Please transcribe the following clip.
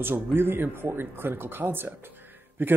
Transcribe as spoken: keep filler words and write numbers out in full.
Is a really important clinical concept because